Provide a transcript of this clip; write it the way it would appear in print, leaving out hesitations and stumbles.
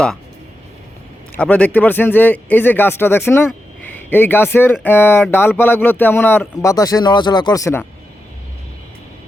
আপনারা দেখতে পাচ্ছেন যে এই যে গাছটা দেখছেন না, এই গাছের ডালপালাগুলো তেমন আর বাতাসে নড়াচড়া করছে না।